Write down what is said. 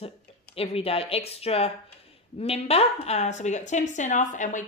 Everyday Extra member. So we got 10% off, and we